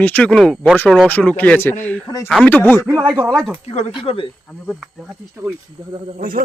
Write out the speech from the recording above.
নিশ্চয়ই কোনো বড় সড় রহস্য লুকিয়ে আছে। আমি তো কি করবে, কি করবে? আমি ওকে দেখার চেষ্টা করি। দেখো দেখো দেখো।